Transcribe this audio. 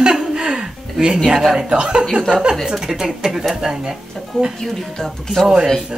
上に上がれと。リフトアップでつけていってくださいね。じゃあ高級リフトアップ化粧水。そうです。